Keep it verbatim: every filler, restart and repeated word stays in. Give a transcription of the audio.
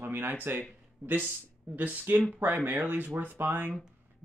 I mean, I'd say this, the skin primarily is worth buying.